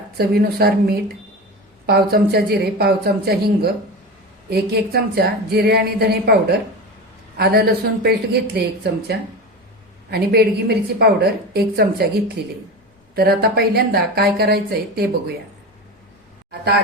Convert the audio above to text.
चवीनुसार मीठ, पाव चमचा जिरे, पाव चमचा हिंग, एक एक चमचा जिरे आणि धणे पावडर, आलं लसूण पेस्ट घेतले 1 चमचा आणि बेडगी मिरची पावडर 1 चमचा घेतलेली. तर आता पहिल्यांदा काय करायचंय ते बघूया. आता.